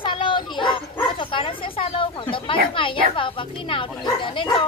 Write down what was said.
Sa lơ thì con chó cái nó sẽ sa lơ khoảng tầm bao nhiêu ngày nhá, và khi nào thì mình nên cho.